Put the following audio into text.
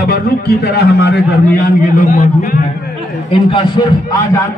तबर्रुक की तरह हमारे दरमियान ये लोग मौजूद हैं। इनका सिर्फ आज।